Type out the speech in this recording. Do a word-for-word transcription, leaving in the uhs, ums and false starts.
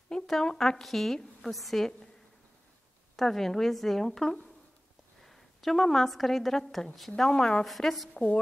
Então, aqui você tá vendo o exemplo de uma máscara hidratante. Dá um maior frescor.